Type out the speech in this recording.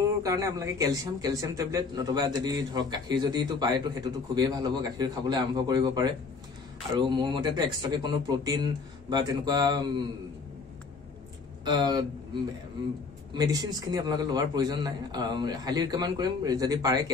কাৰণে আপোনালোকে calcium tablet নতুবা যদি ধৰক গাখীৰ যদিটো পায়, তো সেইটোতো খুবেই ভাল হ'ব, গাখীৰ খাবলৈ আৰম্ভ কৰিব পাৰে। আৰু মোৰ মতেতো এক্সট্ৰাকে কোনো প্ৰটিন বা তেনেকুৱা মেডিচিনছখিনি আপোনালোকে লোৱাৰ প্ৰয়োজন নাই। হাইলি ৰিকমেণ্ড কৰিম যদি পাৰে।